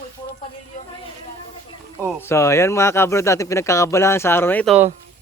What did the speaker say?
Oh. So, ayan mga kabrod natin pinagkakabalahan sa araw na ito.